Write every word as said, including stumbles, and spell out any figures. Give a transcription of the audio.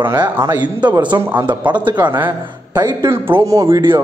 போகிறாங்க. ஆனால் இந்த வருஷம் அந்த படத்துக்கான title promo video.